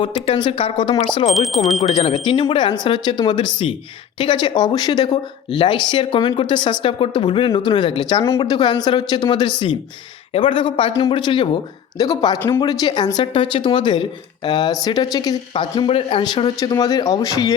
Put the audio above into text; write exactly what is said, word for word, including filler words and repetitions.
প্রত্যেকটা অ্যান্সার কার কত মার্কস হলো অবশ্যই কমেন্ট করে জানাবে। তিন নম্বরের অ্যান্সার হচ্ছে তোমাদের সি, ঠিক আছে। অবশ্যই দেখো like share comment করতে, সাবস্ক্রাইব করতে ভুলবে না নতুন হয়ে থাকলে। চার নম্বর দেখো অ্যান্সার হচ্ছে তোমাদের সি। এবার দেখো পাঁচ নম্বরে চলে যাবো। দেখো পাঁচ নম্বরের যে অ্যান্সারটা হচ্ছে তোমাদের, সেটা হচ্ছে কি, পাঁচ নম্বরের অ্যান্সার হচ্ছে তোমাদের অবশ্যই।